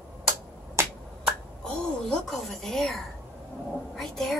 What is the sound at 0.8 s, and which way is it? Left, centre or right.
Finger snapping, right.